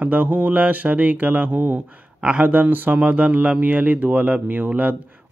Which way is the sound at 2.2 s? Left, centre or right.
Right.